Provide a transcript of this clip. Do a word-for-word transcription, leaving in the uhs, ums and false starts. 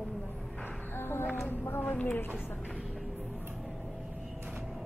Um, baka mag-milk ako.